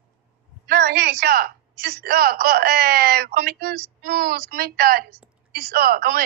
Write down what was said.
Não, gente, ó. Ó, comenta nos comentários. Isso, ó, calma aí.